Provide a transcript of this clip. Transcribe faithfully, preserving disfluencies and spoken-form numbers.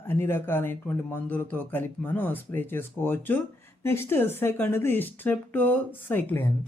అన్ని రకాలైనటువంటి మందులతో కలిపి మనం స్ప్రే చేసుకోవచ్చు. నెక్స్ట్ సెకండ్ది స్ట్రెప్టోసైక్లిన్.